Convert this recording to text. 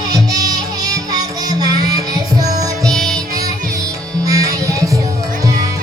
कहते हैं भगवान सोते नहीं, माँ यशोदा।